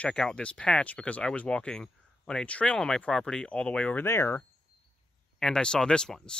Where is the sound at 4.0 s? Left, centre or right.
Left.